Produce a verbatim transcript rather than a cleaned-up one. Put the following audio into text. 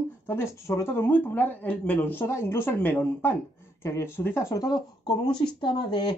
Donde es sobre todo muy popular el melón soda, incluso el melón pan, que se utiliza sobre todo como un sistema de